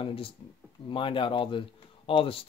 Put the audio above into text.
And just mined out all the